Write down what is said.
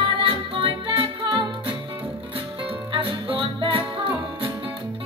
I'm going back home. I'm going back home.